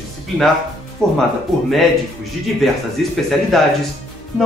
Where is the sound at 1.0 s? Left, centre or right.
Centre.